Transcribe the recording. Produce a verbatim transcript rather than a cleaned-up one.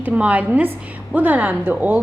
İhtimaliniz bu dönemde.